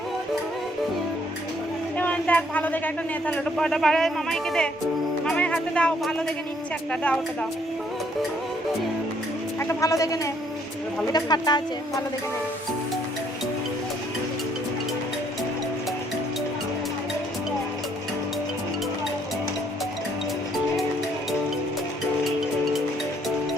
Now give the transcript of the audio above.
এবার দেখ, ভালো দেখে একটা নে তাহলে। ওটা বাড়ায় মামাইকে দে, মামাই হাতে দাও, ভালো দেখে নিচ্ছে একটা, দাও ওটা দাও, একটা ভালো দেখে নে। এটা ফাটা আছে, ভালো দেখে নে।